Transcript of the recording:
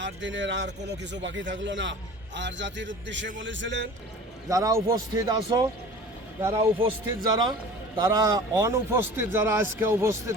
আর দিনের আর কোনো কিছু বাকি থাকলো না। আর জাতির উদ্দেশ্যে বলেছিলেন, যারা উপস্থিত আছো, যারা উপস্থিত, যারা তারা অনুপস্থিত, যারা আজকে উপস্থিত।